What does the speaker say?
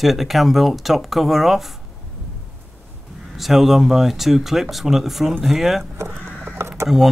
Take the cambelt top cover off. It's held on by two clips, one at the front here and one